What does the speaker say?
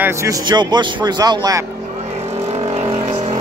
Guys, here's Joe Bush for his outlap.